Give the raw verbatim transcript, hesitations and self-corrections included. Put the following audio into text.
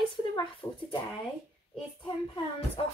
For the raffle today is ten pounds off.